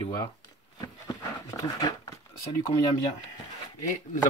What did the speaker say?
Voir. Je trouve que ça lui convient bien. Et nous